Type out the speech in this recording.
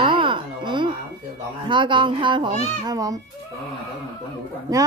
Đó. Ừ. Thôi con, thôi Phụng, thôi Phụng. Đó.